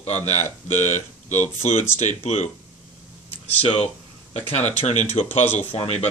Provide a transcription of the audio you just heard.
On that, the fluid stayed blue. So that kind of turned into a puzzle for me, but